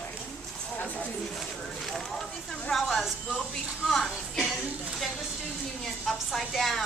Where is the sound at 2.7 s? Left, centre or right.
Centre.